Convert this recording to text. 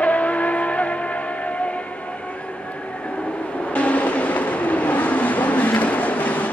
(no speech)